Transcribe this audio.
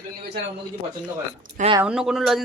অন্য কিছু পছন্দ করে না। হ্যাঁ, অন্য কোনো লজেন্স।